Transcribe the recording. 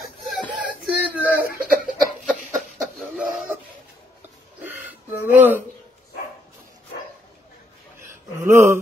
Lolo. Lolo.